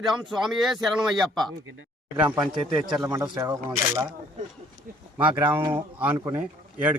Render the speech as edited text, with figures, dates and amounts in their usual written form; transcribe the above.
రామ్ స్వామియే శరణమయ్యప్ప. గ్రామ పంచాయతీ, ఎచ్చెర్ల మండలం, శ్రీకాకుళం జిల్లా. మా గ్రామం ఆనుకుని 7